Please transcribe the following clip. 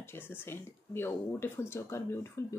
చేసేసేయండి. Beautiful choker, beautiful.